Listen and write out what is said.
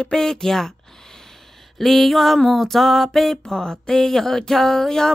Peb thiaj li yuav mus txog peb pom tes yawm chaw, yuav